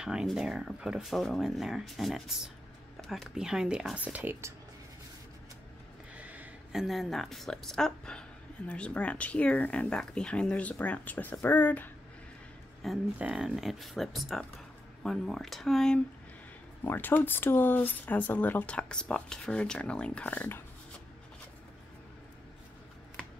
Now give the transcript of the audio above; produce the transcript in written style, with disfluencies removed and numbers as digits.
Behind there, or put a photo in there, and it's back behind the acetate. And then that flips up, and there's a branch here, and back behind there's a branch with a bird. And then it flips up one more time. More toadstools as a little tuck spot for a journaling card.